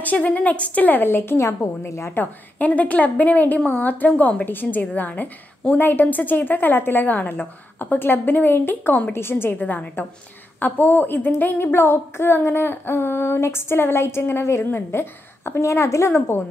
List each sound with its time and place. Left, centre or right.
0.0 s a woman's voice: left
1.9 s a woman's voice: left
2.1 s a woman's voice: left
4.5 s a woman's voice: left
5.8 s a sound: left
9.1 s a sound: left
15.6 s a woman's voice: left